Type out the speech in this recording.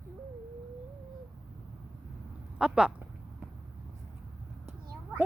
아빠.